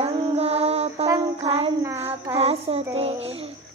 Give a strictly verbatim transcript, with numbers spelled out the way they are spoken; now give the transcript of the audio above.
रंग पंखांना फासते.